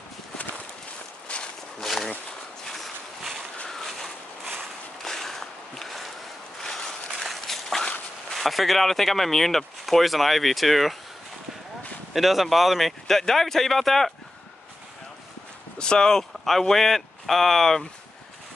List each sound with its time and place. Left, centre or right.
1.3 s walk: left
1.8 s bee: centre
3.6 s a sound: centre
8.3 s speech: centre
12.1 s speech: centre
15.8 s speech: centre